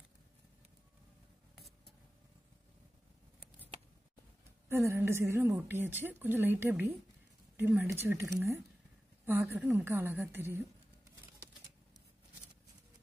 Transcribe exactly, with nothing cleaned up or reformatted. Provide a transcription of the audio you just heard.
இப்போ இந்த ரெண்டு சீதியிலும் நம்ம ஒட்டியாச்சு. கொஞ்சம் லைட்டாக இப்படி இப்படி மடித்து விட்டுக்குங்க, பார்க்குறதுக்கு நமக்கு அழகாக தெரியும்.